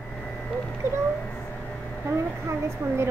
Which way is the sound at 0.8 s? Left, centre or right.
Right.